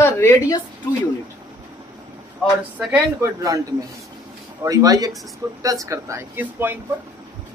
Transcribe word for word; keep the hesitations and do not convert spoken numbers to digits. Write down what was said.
Radius two unit और second quadrant में है और वाई एक्सिस को टच करता है किस पॉइंट पर?